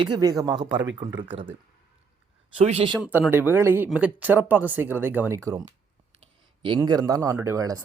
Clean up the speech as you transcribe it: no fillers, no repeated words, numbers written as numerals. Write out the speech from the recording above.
வெகு வேகமாக பரவிக்கொண்டிருக்கிறது. சுவிசேஷம் தன்னுடைய வேலையை மிகச் சிறப்பாக செய்கிறதை கவனிக்கிறோம். எங்கே இருந்தாலும் ஆண்டுடைய வேலை.